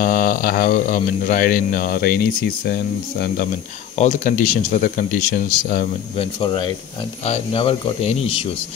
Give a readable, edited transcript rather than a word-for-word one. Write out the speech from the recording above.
I have ride in rainy seasons and I mean all the conditions, weather conditions. Went for ride and I never got any issues.